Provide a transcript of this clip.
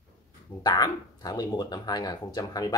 8 tháng 11 năm 2023.